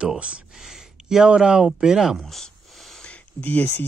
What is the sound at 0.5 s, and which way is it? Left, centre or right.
Speech, centre.